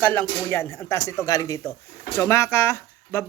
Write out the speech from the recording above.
Lang po yan. Ang taas nito galing dito. So mga.